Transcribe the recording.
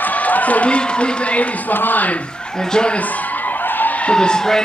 So leave the 80s behind and join us for this brand